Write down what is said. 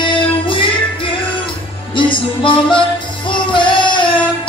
With you is a moment forever.